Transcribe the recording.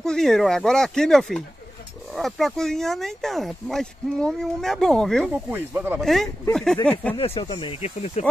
Cozinheiro, agora aqui, meu filho, pra cozinhar nem tanto, mas um homem é bom, viu? O cucuiz, bota lá, bota. Hein? Tem que dizer que forneceu também. Quem forneceu.